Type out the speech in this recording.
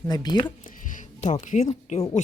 Набір. Так, він ось.